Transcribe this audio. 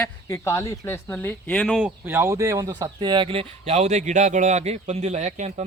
ಈ ಖಾಲಿ ಪ್ಲೇಸ್ನಲ್ಲಿ ಏನು ಯಾವುದೇ ಒಂದು ಸತ್ತೆ ಆಗಲಿ, ಯಾವುದೇ ಗಿಡಗಳಾಗಿ ಬಂದಿಲ್ಲ. ಯಾಕೆ ಅಂತಂದ್ರೆ.